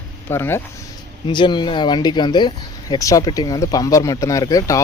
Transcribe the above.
பாருங்கள், இன்ஜின் வண்டிக்கு வந்து எக்ஸ்ட்ரா ஃபிட்டிங் வந்து பம்பர் மட்டும்தான் இருக்குது.